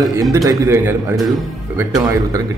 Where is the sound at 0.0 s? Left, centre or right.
Centre.